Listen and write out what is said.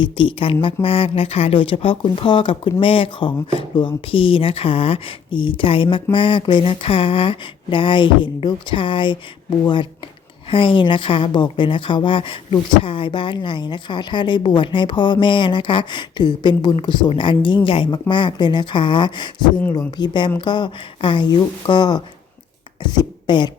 ติกันมากๆนะคะ โดยเฉพาะคุณพ่อกับคุณแม่ของหลวงพี่นะคะ ดีใจมากๆเลยนะคะ ได้เห็นลูกชายบวช ให้นะคะ บอกเลยนะคะว่าลูกชายบ้านไหนนะคะ ถ้าได้บวชให้พ่อแม่นะคะ ถือเป็นบุญกุศลอันยิ่งใหญ่มากๆเลยนะคะ ซึ่งหลวงพี่แบมก็อายุก็ 18